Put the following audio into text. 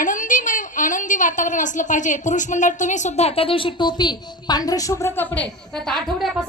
आनंदीमय आनंदी वातावरण असलं पाहिजे. पुरुष मंडळ, तुम्ही सुद्धा त्या दिवशी टोपी, पांढरे शुभ्र कपडे, तर आठवड्यापासून.